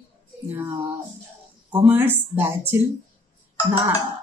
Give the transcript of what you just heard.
Commerce ബാച്ചിൽ.